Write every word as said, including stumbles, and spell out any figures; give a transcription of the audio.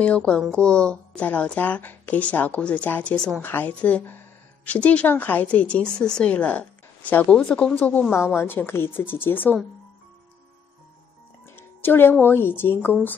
没有管过，在老家给小姑子家接送孩子。实际上孩子已经四岁了，小姑子工作不忙，完全可以自己接送。就连我已经工作。